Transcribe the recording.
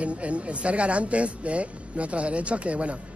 En ser garantes de nuestros derechos, que bueno,